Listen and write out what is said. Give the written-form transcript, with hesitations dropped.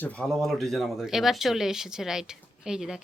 ভালো ভালো ডিজাইন আমাদের এখানে আসছে। এবার চলে এসেছে, রাইট। এই যে দেখেন।